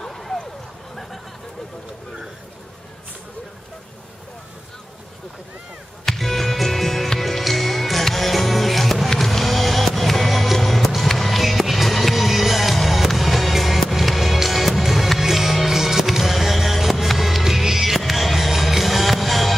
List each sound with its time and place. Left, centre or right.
0.0 s a sound: centre
6.0 s music: centre
17.9 s music: centre